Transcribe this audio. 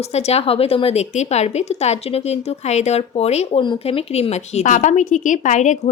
অবস্থা যা হবে তোমরা দেখতেই পারবে। তো তার জন্য কিন্তু খাইয়ে দেওয়ার পরে ওর মুখে আমি ক্রিম মাখিয়ে দিই। বাবা মিঠিকে বাইরে।